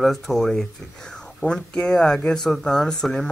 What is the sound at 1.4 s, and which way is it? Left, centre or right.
Speech, centre.